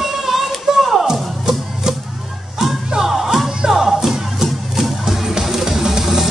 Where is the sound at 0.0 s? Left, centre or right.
Centre.